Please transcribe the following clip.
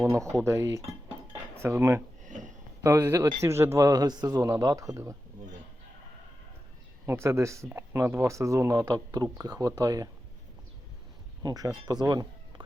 Воно ходить і це ми. Та оці вже два сезони, да, відходили? Ну, да. Оце десь на два сезони отак трубки хватає. Ну, зараз позвоню.